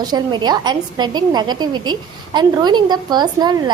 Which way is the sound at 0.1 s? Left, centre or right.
Centre.